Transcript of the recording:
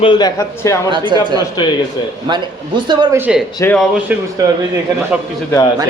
দেখাচ্ছে আমার পিকআপ নষ্ট হয়ে গেছে, মানে বুঝতে পারবে সে? সে অবশ্যই বুঝতে পারবে যে এখানে সবকিছু দেওয়া আছে।